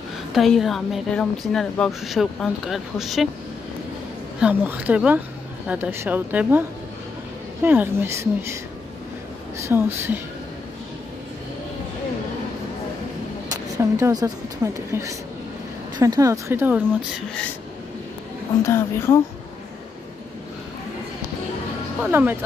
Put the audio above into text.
და აი რა მერე რომ მძინარე ბავშვი შევიყვანოთ კარფურში, რა მოხდება, რა დაშავდება? მე არ მესმის. სოუსი. 3.35 ღირს. ჩვენთან 4.40 ღირს. უნდა ავიღო. ხო და მე.